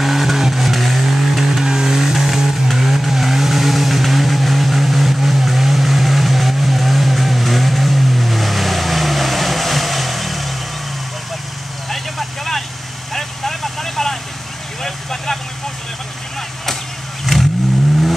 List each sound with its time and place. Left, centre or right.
0.0 s vehicle: centre
11.9 s vehicle: centre
17.3 s vehicle: centre